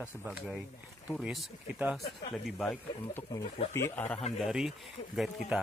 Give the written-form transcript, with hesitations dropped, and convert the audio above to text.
Sebagai turis, kita lebih baik untuk mengikuti arahan dari guide kita.